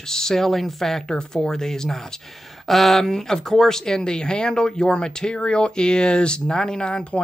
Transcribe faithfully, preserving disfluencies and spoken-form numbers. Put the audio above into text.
Selling factor for these knives. Um, of course, in the handle, your material is ninety-nine point